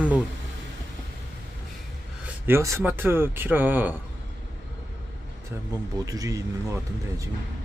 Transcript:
뭐 얘가 스마트 키라 자, 뭐 모듈이 있는 것 같던데 지금.